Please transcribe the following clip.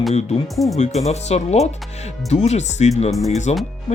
Мою думку, виконав Сорлот дуже сильно низом.